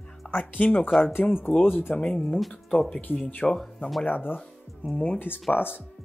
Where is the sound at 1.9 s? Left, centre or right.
Left.